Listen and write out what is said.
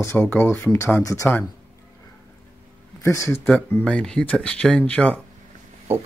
Also goes from time to time. This is the main heat exchanger. Up